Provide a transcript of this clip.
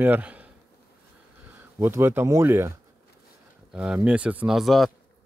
Вот в этом улье месяц назад.